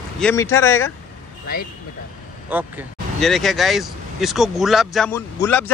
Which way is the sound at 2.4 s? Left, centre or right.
Centre.